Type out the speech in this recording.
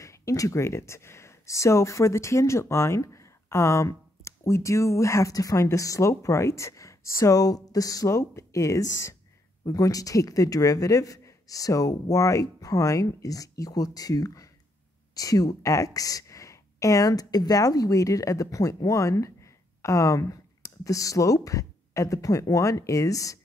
Integrate it. So for the tangent line, we do have to find the slope, right? So the slope is, we're going to take the derivative. So y prime is equal to 2x, and evaluated at the point 1, the slope at the point 1 is